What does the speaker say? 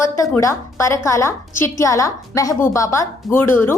Kothaguda, Parakala, Chityal, Mahabubabad, Gudur.